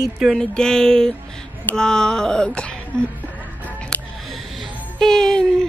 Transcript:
During the day vlog. And